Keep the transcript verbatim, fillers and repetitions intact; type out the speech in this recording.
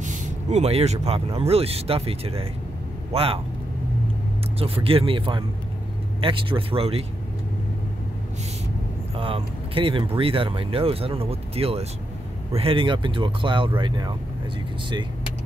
Ooh, my ears are popping. I'm really stuffy today. Wow. So forgive me if I'm extra throaty. Um, can't even breathe out of my nose. I don't know what the deal is. We're heading up into a cloud right now, as you can see.